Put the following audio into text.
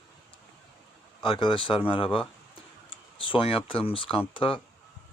Arkadaşlar merhaba. Son yaptığımız kampta